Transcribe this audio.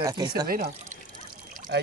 Aquí se mira.